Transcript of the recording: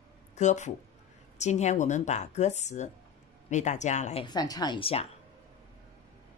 歌谱。今天我们把歌词为大家来翻唱一下。